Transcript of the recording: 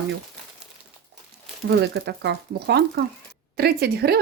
Велика така буханка. 30 гривень.